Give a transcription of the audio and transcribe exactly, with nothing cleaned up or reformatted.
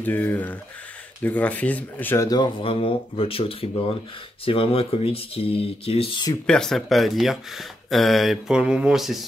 De, de graphisme. J'adore vraiment Bloodshot Reborn. C'est vraiment un comics qui, qui est super sympa à lire. Euh, pour le moment, c'est.